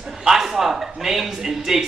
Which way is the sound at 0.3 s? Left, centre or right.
Centre.